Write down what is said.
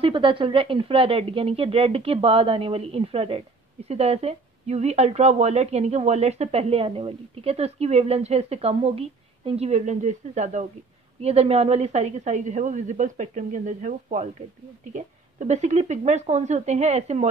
से पता चल रहा है इंफ्रारेड, यानी कि रेड के बाद आने वाली इंफ्रारेड। इसी तरह से UV ultra violet, यानी कि वॉलेट से पहले आने वाली, ठीक है। तो इसकी वेवलेंथ जो है इससे कम होगी, इनकी वेवलेंथ जो है इससे ज़्यादा होगी। ये दरमियान वाली सारी की सारी जो है वो विजिबल स्पेक्ट्रम के अंदर जो है वो फॉल करती है, ठीक है। तो बेसिकली पिगमेंट्स कौन से होते हैं? ऐसे।